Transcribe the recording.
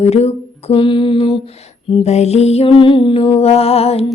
ഒരുക്കുന്നു ബലിയുണ്ണുവാൻ.